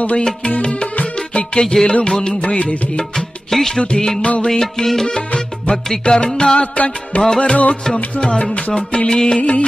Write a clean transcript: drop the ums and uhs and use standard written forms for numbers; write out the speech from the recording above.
मवैकी किके जेलु मुन हुइरेकी किष्टु ती मवैकी भक्ति करना तक भवरोग संसार संपिली।